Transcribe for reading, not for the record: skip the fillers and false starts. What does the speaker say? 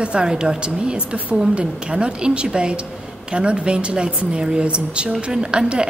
Cricothyroidotomy is performed in cannot intubate, cannot ventilate scenarios in children under